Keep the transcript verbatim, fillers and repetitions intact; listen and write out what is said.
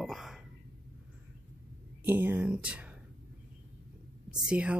And see how